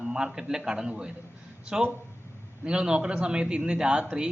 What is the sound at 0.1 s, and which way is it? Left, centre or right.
A woman's voice, centre.